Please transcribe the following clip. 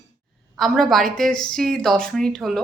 আমরা বাড়িতে এসেছি 10 মিনিট হলো।